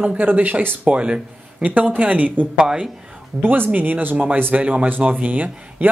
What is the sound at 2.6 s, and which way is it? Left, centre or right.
Speech, centre.